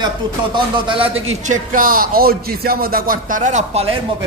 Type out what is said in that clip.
A tutto tondo, taliati chi c'è ccà. Oggi siamo da Quartararo a Palermo per